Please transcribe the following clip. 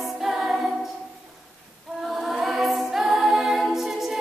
Spent.